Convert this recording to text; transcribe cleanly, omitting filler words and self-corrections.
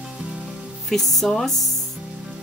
Fish sauce.